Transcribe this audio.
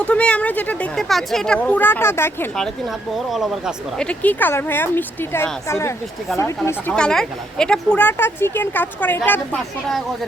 প্রথমে আমরা যেটা দেখতে পাচ্ছি, এটা পুরাটা দেখেন। 3.5 হাত বহর, অল ওভার কাজ করা। এটা কি কালার ভাইয়া? মিষ্টি টাইপ কালার। মিষ্টি কালার, মিষ্টি কালার। এটা পুরাটা চিকেন কাজ করে। এটা 500 টাকা গজের।